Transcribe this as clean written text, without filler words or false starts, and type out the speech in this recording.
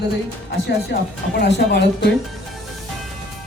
जाईल अशी अशी आपण आशा बाळगतोय.